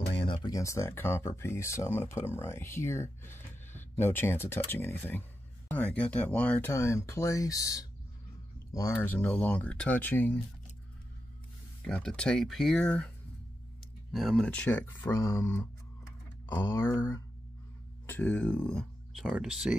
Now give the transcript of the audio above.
Laying up against that copper piece, so I'm going to put them right here. No chance of touching anything. All right, got that wire tie in place. Wires are no longer touching. Got the tape here. Now I'm going to check from R to, it's hard to see.